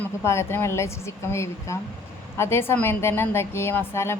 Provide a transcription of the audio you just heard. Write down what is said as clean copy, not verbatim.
നമുക്ക് പാകത്തിന് വെള്ളം ഒഴിച്ച് ചിക്കൻ വേവിക്കാം. അതേ സമയം തന്നെ എന്താക്കി മസാല.